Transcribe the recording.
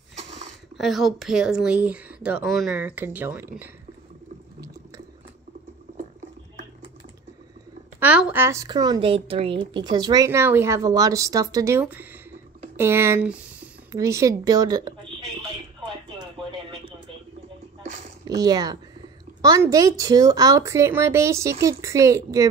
I hope Haley, the owner, could join. I'll ask her on day 3 because right now we have a lot of stuff to do and we should build. Especially like collecting wood and making bases and stuff. Yeah. On day 2, I'll create my base. You could create your